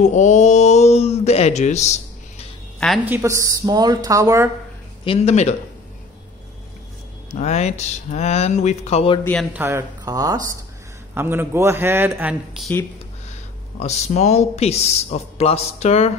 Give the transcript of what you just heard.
All the edges and keep a small tower in the middle. Right, and we've covered the entire cast. I'm going to go ahead and keep a small piece of plaster.